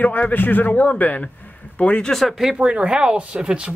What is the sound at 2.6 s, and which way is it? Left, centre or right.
Speech, right.